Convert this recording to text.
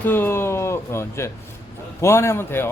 이제 보완하면 돼요.